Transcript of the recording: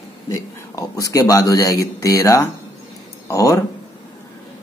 और उसके बाद हो जाएगी 13 और।